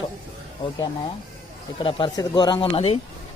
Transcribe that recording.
Okay అన్నయ్య, ఇక్కడ పరిస్థితి ఘోరంగా ఉన్నది.